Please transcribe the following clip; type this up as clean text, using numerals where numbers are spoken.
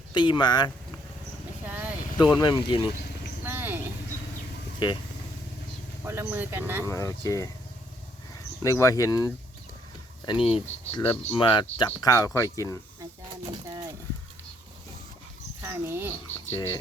ตีหมา ไม่ใช่ โดนไหมเมื่อกี้นี่ ไม่ โอเค คนละมือกันนะ โอเค นึกว่าเห็น อันนี้แล้วมาจับข้าวค่อยกิน ไม่ใช่ ไม่ใช่ ข้างนี้ โอเค